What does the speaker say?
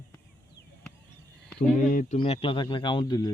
তুমি তুমি একলা থাকলে কামড় দিলে।